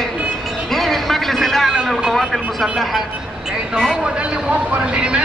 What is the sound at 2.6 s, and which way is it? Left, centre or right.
Speech, centre.